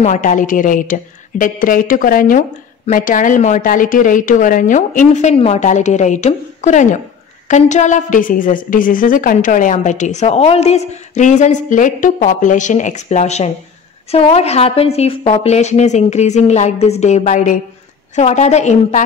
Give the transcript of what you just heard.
Mortality rate. Death rate കുറഞ്ഞു, maternal mortality rate കുറഞ്ഞു, infant mortality റേറ്റും കുറഞ്ഞു. Control of diseases, diseases control ചെയ്യാൻ പറ്റി. So all these reasons led to population explosion. So what happens if population is increasing like this day by day? So what are the impact?